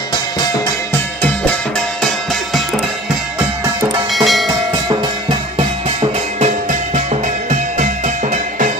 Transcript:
(no speech)